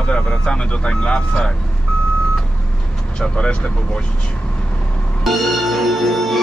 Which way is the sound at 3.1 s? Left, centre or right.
Centre.